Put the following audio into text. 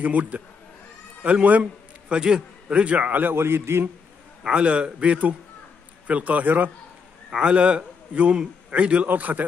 مدة. المهم فجه رجع علاء ولي الدين على بيته في القاهرة على يوم عيد الأضحى.